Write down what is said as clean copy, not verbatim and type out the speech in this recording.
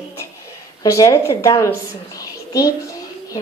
Ako želite da vam se ne vidi,